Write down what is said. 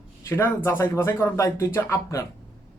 সেটা যাচাই বাছাই করার দায়িত্ব হচ্ছে আপনার।